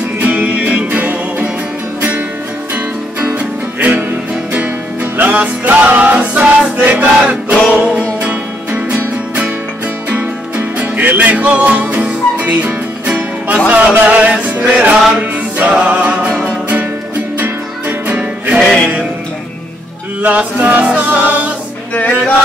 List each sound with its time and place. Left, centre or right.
0.2 s music: right
3.3 s music: right
5.1 s music: right
10.0 s music: right
17.4 s music: right
18.6 s music: centre
20.2 s music: right